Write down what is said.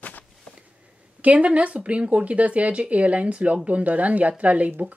केंद्र नै supreme court गी दस्सेआ ऐ जे एयरलाइंस लॉकडाउन दौरान यात्रा लेई बुक।